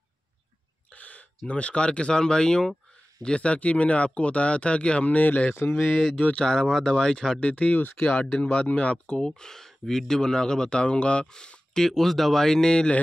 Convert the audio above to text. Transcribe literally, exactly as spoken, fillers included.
नमस्कार किसान भाइयों, जैसा कि मैंने आपको बताया था कि हमने लहसुन में जो चारा मार दवाई छाटी थी उसके आठ दिन बाद मैं आपको वीडियो बनाकर बताऊंगा कि उस दवाई ने।